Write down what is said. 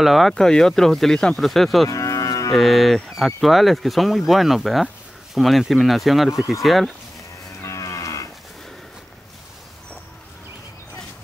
La vaca y otros utilizan procesos actuales que son muy buenos, ¿verdad? Como la inseminación artificial.